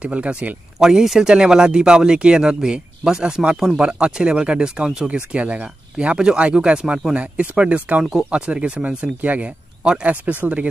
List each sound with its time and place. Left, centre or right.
0.0 s speech: right
0.7 s speech: centre; by 8.0 s right
8.0 s speech: centre
8.3 s speech: right